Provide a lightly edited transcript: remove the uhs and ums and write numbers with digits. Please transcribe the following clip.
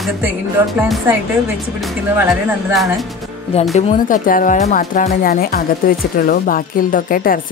അകത്ത് indoor plants ആയിട്ട് വെച്ച് പിടിപ്പിക്കുന്നത് വളരെ നല്ലതാണ്. 2-3 കറ്റാർവാഴ മാത്രമാണ് ഞാൻ അകത്ത് വെച്ചിട്ടുള്ളൂ. ബാക്കിയുള്ളതൊക്കെ ടെറസിൽ.